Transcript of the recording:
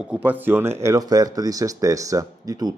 Occupazione è l'offerta di se stessa, di tutti.